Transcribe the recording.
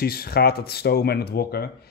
Gaat, dat stomen en dat wokken.